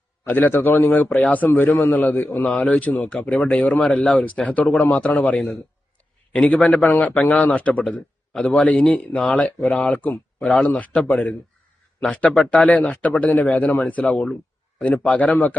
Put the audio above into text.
അതിലെത്രത്തോളം നിങ്ങൾക്ക് പ്രയാസം വരുമെന്നുള്ളത് ഒന്ന് ആലോചിച്ച് നോക്കുക. പ്രിയപ്പെട്ട ഡ്രൈവർമാരെല്ലാവരും സ്നേഹത്തോടു കൂടെ മാത്രമാണ് പറയുന്നത്. എനിക്കിപ്പോൾ എന്റെ പെങ്ങളാണ് നഷ്ടപ്പെട്ടത്. അതുപോലെ ഇനി നാളെ ഒരാൾക്കും ഒരാൾ നഷ്ടപ്പെടരുത്. നഷ്ടപ്പെട്ടാലേ നഷ്ടപ്പെട്ടതിന്റെ വേദന മനസ്സിലാവുള്ളൂ. അതിന് പകരം വെക്കാൻ.